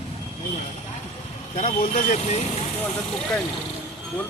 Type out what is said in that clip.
नाही मिळाला. त्यांना बोलताच येत नाही, ते म्हणतात बुक काय नाही. बोल.